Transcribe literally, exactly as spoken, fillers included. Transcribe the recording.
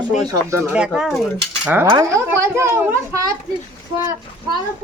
সাবধান। দেখা হয়নি। হ্যাঁ। ও বলছে ওগুলো।